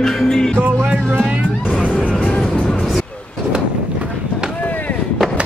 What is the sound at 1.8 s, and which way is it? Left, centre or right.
Music, left.